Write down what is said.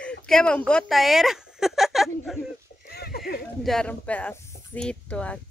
Qué bombota era. Ya era un pedacito.